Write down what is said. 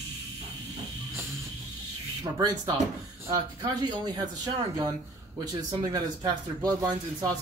My brain stopped. Kakashi only has a Sharingan, which is something that has passed through bloodlines, and Sasuke